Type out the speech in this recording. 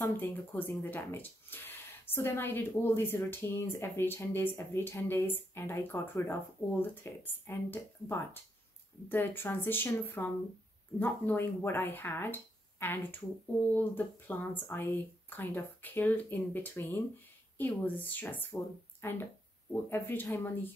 Something causing the damage. So then I did all these routines every 10 days, every 10 days, and I got rid of all the thrips. But the transition from not knowing what I had and to all the plants I kind of killed in between, it was stressful. And every time on